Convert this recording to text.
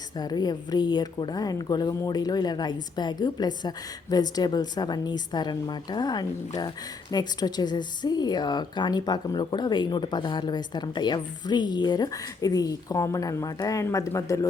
ఇస్తారు every year కూడా. And గొలగమూడిలో ఇలా rice bag plus vegetables అవన్నీ ఇస్తారనమాట. అండ్ నెక్స్ట్ వచ్చేసేసి కాణిపాకంలో కూడా 1116 వేస్తారనమాట. ఎవ్రీ ఇయర్ ఇది కామన్ అనమాట. అండ్ మధ్య మధ్యలో.